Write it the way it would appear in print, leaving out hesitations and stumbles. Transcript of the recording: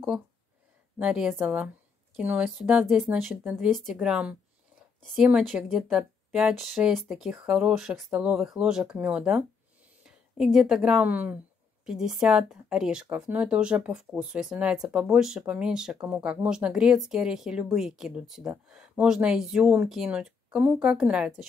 Нарезала. Кинула сюда. Здесь, значит, на 200 грамм семечек, где-то 5-6 таких хороших столовых ложек меда. И где-то грамм 50 орешков. Но это уже по вкусу. Если нравится побольше, поменьше, кому как. Можно грецкие орехи, любые кинуть сюда. Можно изюм кинуть, кому как нравится.